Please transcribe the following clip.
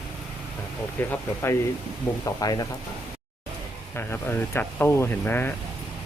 โอเคครับ เดี๋ยวไปมุมต่อไปนะครับ นะครับจัดตู้เห็นไหม